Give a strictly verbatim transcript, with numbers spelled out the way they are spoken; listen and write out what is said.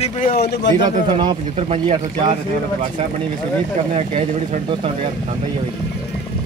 Zero तीन सौ नौ पचहत्तर पंजी अठ सौ चार व्हाट्सएप बनी। उम्मीद करने कि ये वीडियो साढ़े दोस्तों को पसंद आई होगी।